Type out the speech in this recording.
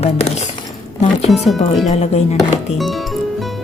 Labanos. Now, yung sabaw, ilalagay na natin.